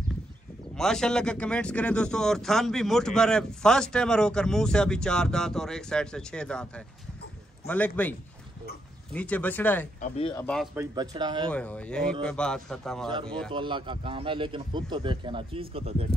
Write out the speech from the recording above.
माशाल्लाह का कमेंट्स करें दोस्तों। और थान भी मुठ भर है, फर्स्ट टाइमर होकर मुंह से अभी 4 दांत और एक साइड से 6 दांत है। मलिक भाई नीचे बछड़ा है अभी अब्बास भाई, बछड़ा है। ओए होए, यहीं पे बात खत्म आ गया। वो तो अल्लाह का काम है, लेकिन खुद तो देखे ना, चीज को तो देखे।